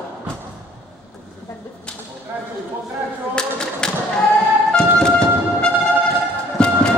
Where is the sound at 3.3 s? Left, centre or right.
Centre.